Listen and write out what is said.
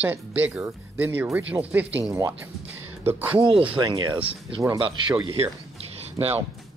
Bigger than the original 15 watt. The cool thing is what I'm about to show you here. Now,